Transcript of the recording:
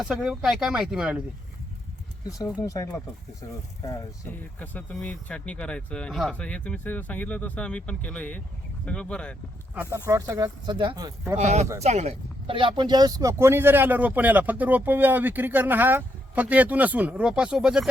सगळे काय काय माहिती मिळाली होती? ते सगळं तुम्ही सांगितलं होतं, ते सगळं काय आहे सगळं. ते कसं तुम्ही छाटणी करायचं आणि कसं हे तुम्ही सगळं सांगितलं, तसं आम्ही पण केलं. हे सगळं बरं आहे. आता प्लॉट सगळ्यात सध्या होय. प्लॉट चांगलाच आहे. चांगलं आहे. कारण की आपण ज्यावेळेस कोणी जरी आलं रोपण याला, फक्त रोप विक्री करणं हा फक्त हेतू नसून रोपासोबत जर.